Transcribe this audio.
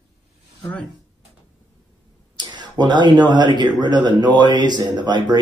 All right. Well, now you know how to get rid of the noise and the vibration.